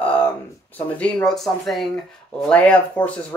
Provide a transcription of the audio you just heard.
So Madine wrote something. Leah, of course, has